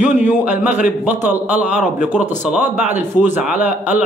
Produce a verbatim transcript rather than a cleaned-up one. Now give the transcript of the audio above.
يونيو المغرب بطل العرب لكرة الصالات بعد الفوز على.